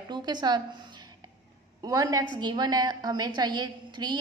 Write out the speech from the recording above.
2 के साथ। 1x given है, हमें चाहिए 3।